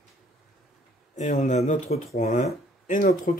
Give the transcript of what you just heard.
Et on a notre 3-1 et notre